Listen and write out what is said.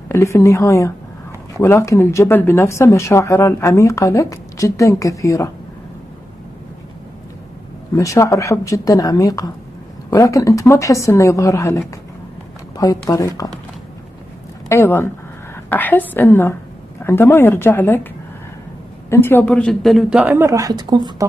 اللي في النهاية، ولكن الجبل بنفسه مشاعره العميقة لك جدا كثيرة، مشاعر حب جدا عميقة، ولكن أنت ما تحس أنه يظهرها لك بهاي الطريقة. أيضا أحس أنه عندما يرجع لك أنت يا برج الدلو دائما راح تكون في.